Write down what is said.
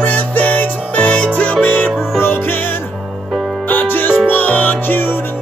Everything's made to be broken. I just want you to